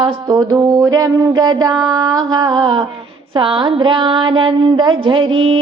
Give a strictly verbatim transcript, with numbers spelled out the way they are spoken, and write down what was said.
ദൂരം ഗതാഃ സാന്ദ്രാനന്ദഝരീ.